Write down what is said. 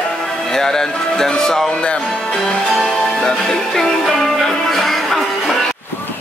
Yeah, then sound them. Then ting ting.